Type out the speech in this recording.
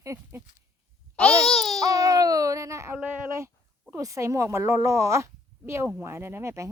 เอาเลย เออ นั่นนะ เอาเลย เอาเลย ดูใส่หมวกมาหล่อๆ เบี้ยวหัวเนี่ยนะ แม่แป๋ง